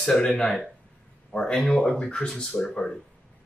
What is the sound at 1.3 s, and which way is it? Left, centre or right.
Speech, left.